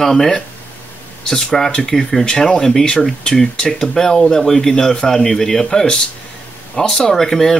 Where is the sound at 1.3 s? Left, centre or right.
Centre.